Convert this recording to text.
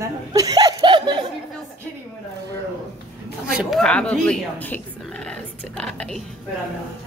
It makes me feel skinny when I wear them. I'm like, Should probably kick some ass today. But I'm not.